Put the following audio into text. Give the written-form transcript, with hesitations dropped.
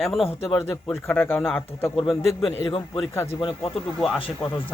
এমনও হতে পারে যে পরীক্ষাটার কারণে আত্মহত্যা করবেন। দেখবেন এরকম পরীক্ষা জীবনে কতটুকু আসে কত।